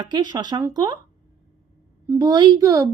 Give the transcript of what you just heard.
ডাকে শশাঙ্ক। বই গো।